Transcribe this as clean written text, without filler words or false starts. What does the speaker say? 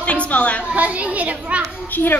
Things fall out? Because she hit a rock. She hit a